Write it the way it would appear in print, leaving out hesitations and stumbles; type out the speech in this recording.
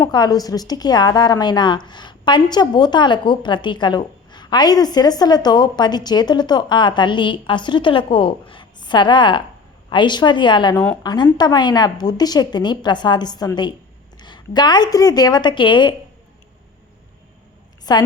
ముఖాలు సృష్టికి ఆధారమైన పంచభూతాలకు ప్రతీకలు. 5 శిరస్సులతో 10 చేతులతో ఆ తల్లి అశ్రితులకు సర ఐశ్వర్యాలను, అనంతమైన బుద్ధిశక్తిని ప్రసాదిస్తుంది. గాయత్రి దేవతకే.